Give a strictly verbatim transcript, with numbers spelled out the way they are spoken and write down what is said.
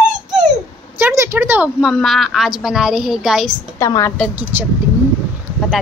छोड़ दो छोड़ दो। मम्मा आज बना रहे हैं गाइस टमाटर की चटनी। बता।